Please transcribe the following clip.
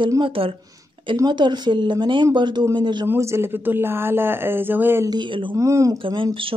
المطر في المنام برضو من الرموز اللي بتدل على زوال للهموم، وكمان.